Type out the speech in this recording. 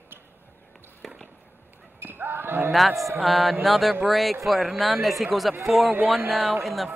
And that's another break for Hernandez. He goes up 4-1 now in the